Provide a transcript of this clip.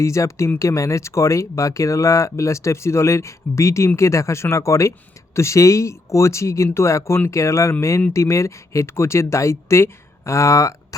Reserve টিমকে manage করে বা কেরালা ব্লাস্টার্স এফসি দলের বি টিমকে দেখাশোনা করে। তো সেই কোচই কিন্তু এখন কেরালার মেন টিমের হেড কোচের দায়িত্বে।